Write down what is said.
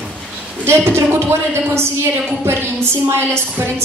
De petrecut ore de consiliere cu părinții, mai ales cu părinții.